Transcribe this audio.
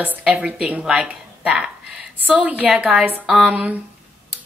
Everything like that. So yeah, guys.